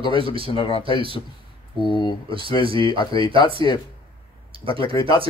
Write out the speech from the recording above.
Nadovezao bi se na ravnateljicu u svezi akreditacije. Dakle, akreditacija